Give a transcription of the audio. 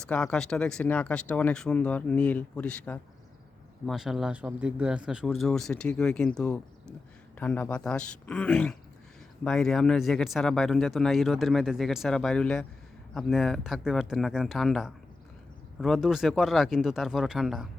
আজকে আকাশটা দেখছেন না, আকাশটা অনেক সুন্দর, নীল পরিষ্কার, মাশাআল্লাহ। সব দিক দিয়ে আজকে সূর্য উঠছে ঠিকই, কিন্তু ঠান্ডা বাতাস। বাইরে আপনার জ্যাকেট ছাড়া বাইরন যেত না, এই রোদের মধ্যে জ্যাকেট ছাড়া বাইরে হলে আপনি থাকতে পারতেন না, কেন ঠান্ডা। রোদ উঠছে কররা, কিন্তু তারপরও ঠান্ডা।